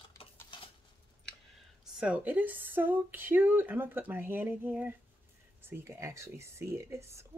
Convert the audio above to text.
So it is so cute. I'm gonna put my hand in here so you can actually see it. It's